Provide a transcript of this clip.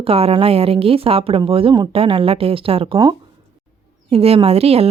காரம்லாம் இறங்கி சாப்பிடும்போது முட்டை நல்லா டேஸ்ட்டாக இருக்கும். இதே மாதிரி எல்லா.